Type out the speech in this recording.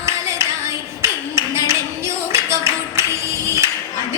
ഇന്നണഞ്ഞു മികവൂട്ടി.